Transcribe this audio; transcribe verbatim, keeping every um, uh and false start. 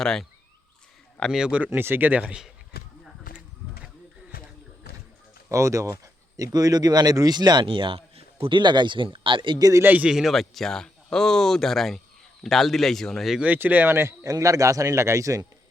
আমি এগুলো নিচে গিয়ে দেখাই। ও দেখো, এগুলো হইল কি মানে রুইছিলা আনিয়া কুটি লাগাইছেন, আর এগে দিলাইছে হিনো বাচ্চা। ও দেখাই, ডাল দিলাইছে হনো। সেগুলো অ্যাকচুয়ালি মানে এংলার গাছ আনি লাগাইছেন।